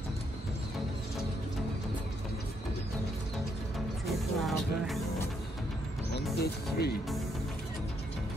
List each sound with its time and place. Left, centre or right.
4.0 s music: centre
6.1 s music: left